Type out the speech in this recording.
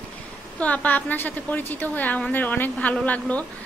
তো আপা, আপনার সাথে পরিচিত হয়ে আমাদের অনেক ভালো লাগলো।